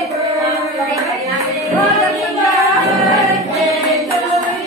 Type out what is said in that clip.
Birthday.